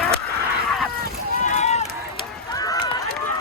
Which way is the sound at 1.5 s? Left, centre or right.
Centre.